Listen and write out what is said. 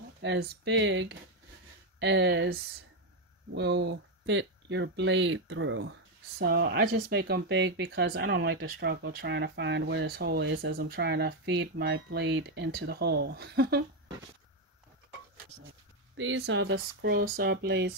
As big as will fit your blade through. So I just make them big because I don't like to struggle trying to find where this hole is as I'm trying to feed my blade into the hole. These are the scroll saw blades.